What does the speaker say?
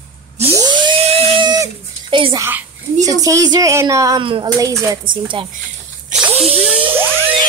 It's a taser and a laser at the same time.